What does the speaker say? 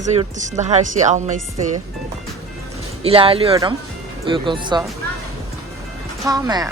Yurt dışında her şeyi alma isteği. İlerliyorum uygunsa. Tamam.